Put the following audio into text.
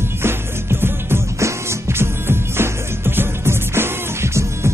(no speech)